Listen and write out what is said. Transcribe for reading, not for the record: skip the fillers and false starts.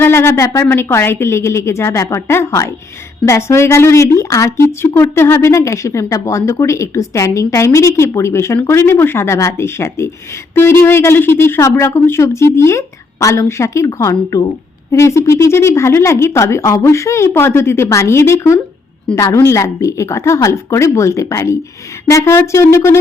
লাগা ব্যাপার, মানে কড়াইতে লেগে লেগে যাওয়া ব্যাপারটা হয়। ব্যাস হয়ে গেল রেডি, আর কিচ্ছু করতে হবে না। গ্যাসের ফ্লেমটা বন্ধ করে একটু স্ট্যান্ডিং টাইমে রেখে পরিবেশন করে নেব সাদা ভাতের সাথে। তৈরি হয়ে গেল শীতের সব রকম সবজি দিয়ে পালং শাকের ঘন্ট। রেসিপিটি যদি ভালো লাগে তবে অবশ্যই এই পদ্ধতিতে বানিয়ে দেখুন, দারুণ লাগবে, কথা হলফ করে বলতে পারি। দেখা হচ্ছে অন্য কোনো।